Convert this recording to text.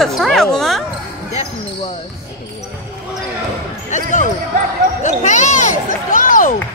Travel, huh? Definitely was. Let's go. The pass. Let's go.